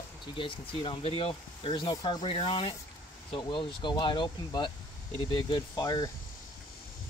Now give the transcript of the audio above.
So you guys can see it on video. There is no carburetor on it, so it will just go wide open, but it'll be a good fire.